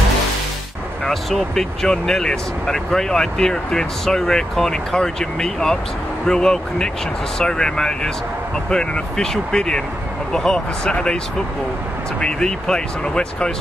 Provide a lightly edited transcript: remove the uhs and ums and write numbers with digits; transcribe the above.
Now I saw Big John Nellis had a great idea of doing SorareCon, encouraging meetups, real world connections with Sorare managers. I'm putting an official bid in on behalf of Saturday's football to be the place on the West Coast.